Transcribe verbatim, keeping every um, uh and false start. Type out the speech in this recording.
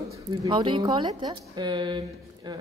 We will go, How do you call it? Eh? Um,